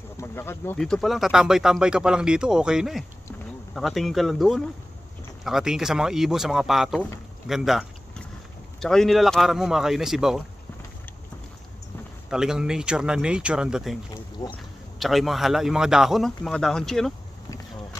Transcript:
Sarap maglakad, no? Dito pa lang, tatambay-tambay ka pa lang dito, okay na eh. Nakatingin ka lang doon, no? Nakatingin ka sa mga ibon, sa mga pato. Ganda. Tsaka yung nilalakaran mo, mga kainags, iba oh. Talagang nature na nature ang dating. Boardwalk. Tsaka yung mga dahon, no? Yung mga dahon, chi, ano? Oh.